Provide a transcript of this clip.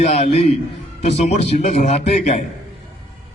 आली तर समोर शिल्लक राहते काय?